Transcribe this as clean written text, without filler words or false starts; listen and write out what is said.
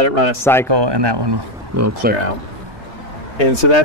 Let it run a cycle, and that one will clear out. And so